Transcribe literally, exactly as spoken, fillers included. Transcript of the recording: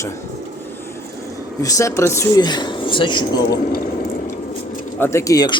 І все працює, все чудово. А такі, якщо.